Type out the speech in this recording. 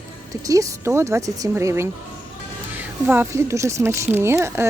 Такі 127 гривень. Вафлі дуже смачні.